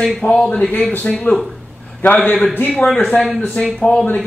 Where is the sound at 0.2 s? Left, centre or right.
Centre.